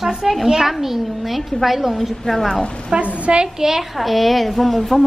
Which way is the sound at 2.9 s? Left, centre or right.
Right.